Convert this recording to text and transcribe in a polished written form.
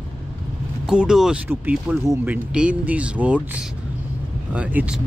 Kudos to people who maintain these roads. It's